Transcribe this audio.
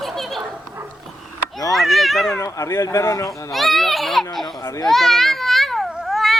No, arriba del perro no, arriba del perro no. No, arriba, no, no, no, arriba del perro no.